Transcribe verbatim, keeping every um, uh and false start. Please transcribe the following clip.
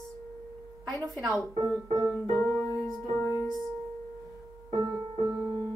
Aí no final, um, um, dois, dois, um, um.